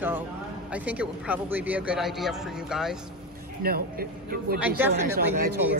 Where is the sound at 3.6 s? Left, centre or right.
Right.